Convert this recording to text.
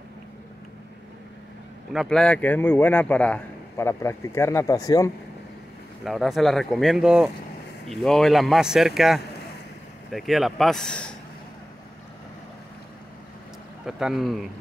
Una playa que es muy buena para practicar natación. La verdad se la recomiendo. Y luego es la más cerca de aquí de La Paz. Están